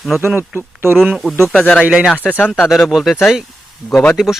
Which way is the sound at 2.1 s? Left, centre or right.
Left.